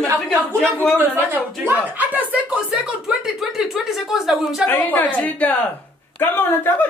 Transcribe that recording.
Hakuna Nimepiga mjengo, wewe unaleta ujinga. Hata second 20 20 20 seconds na huyo mshatoka kwa Haina bed. shida. Kama unataka.